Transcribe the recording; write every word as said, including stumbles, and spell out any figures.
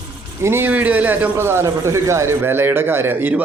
ഇനി ഈ വീഡിയോയിൽ ഏറ്റവും പ്രധാനപ്പെട്ട ഒരു കാര്യം വിലയുടെ കാര്യം. ഇരുപ.